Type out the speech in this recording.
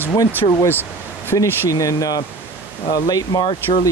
Winter was finishing in late March, early